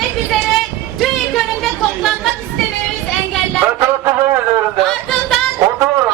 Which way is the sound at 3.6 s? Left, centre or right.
Right.